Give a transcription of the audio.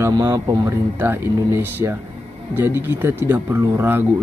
Drama pemerintah Indonesia. Jadi kita tidak perlu ragu.